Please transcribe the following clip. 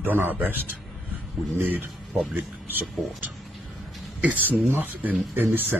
Done our best. We need public support. It's not in any sense.